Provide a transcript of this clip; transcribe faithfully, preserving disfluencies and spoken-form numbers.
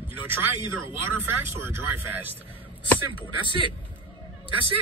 You know, try either a water fast or a dry fast. Simple. That's it. That's it.